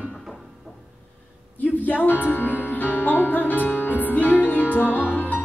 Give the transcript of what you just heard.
You've yelled at me all night, it's nearly dawn.